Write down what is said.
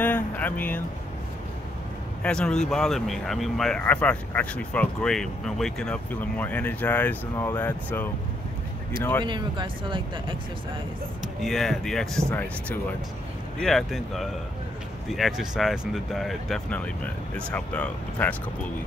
I mean, hasn't really bothered me. I mean, I've actually felt great. I've been waking up feeling more energized and all that. So, you know, even in regards to like the exercise. Yeah, the exercise too. I think the exercise and the diet definitely has helped out the past couple of weeks.